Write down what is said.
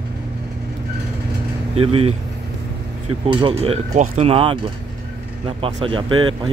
Ele ficou cortando a água da passagem a pé para.